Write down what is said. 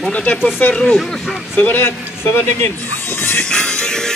Monneta epwe fan ru, fomon at, fomon nengin.